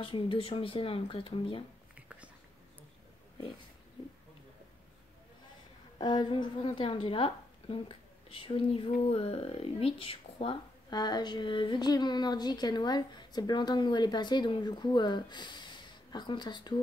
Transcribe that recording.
C'est une vidéo sur mes scènes, donc ça tombe bien. Donc je vous présente Angela. Donc je suis au niveau 8 je crois. Vu que j'ai mon ordi qu'à Noël, ça fait longtemps que Noël est passé, donc du coup, par contre ça se tourne.